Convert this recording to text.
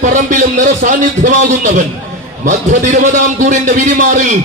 പറമ്പിലും നിറസാന്നിധ്യമാകുന്നവൻ, മധ്യ തിരുവിതാംകൂറിന്റെ വിരിമാറിൽ.